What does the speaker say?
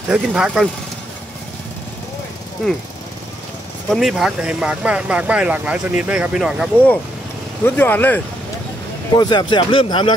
เดี๋ยวกินผักก่อน มันมีผักให้มากมายหลากหลายชนิดเลยครับพี่น้องครับ โอ้ สุดยอดเลย โอ้ แซ่บๆ ลืมถามรา